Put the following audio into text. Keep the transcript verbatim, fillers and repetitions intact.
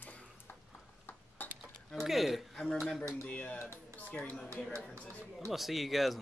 I Okay. Remember, I'm remembering the uh, scary movie references. I'm gonna see you guys.